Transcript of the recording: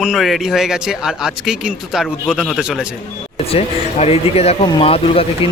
Ready হয়ে গেছে, আর আজকেই কিন্তু তার উদ্বোধন হতে চলেছে। আর এইদিকে দেখো মা দুর্গাকে কিন্তু।